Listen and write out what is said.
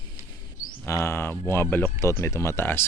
Bumabaluktot, may tumataas.